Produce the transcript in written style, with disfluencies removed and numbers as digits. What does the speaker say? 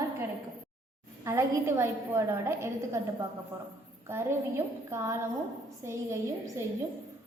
கிடைக்கும். அலகீட்டு வாய்ப்பாடோட எடுத்துக்காட்டு பார்க்க போகிறோம். கருவியும் காலமும் செய்கையும் செய்யும்.